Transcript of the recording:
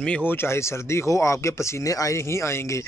हो चाहे सर्दी हो, आपके पसीने आए ही आएंगे।